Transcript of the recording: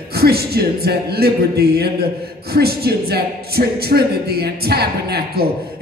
Christians at Liberty and the Christians at Trinity and Tabernacle.